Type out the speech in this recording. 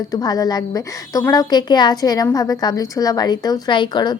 একটু ভালো লাগবে। তোমরাও কে কে আছো এরমভাবে কাবলি ছোলা বাড়িতেও ট্রাই করো।